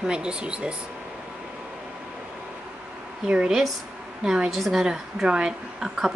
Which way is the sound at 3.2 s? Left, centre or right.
Right.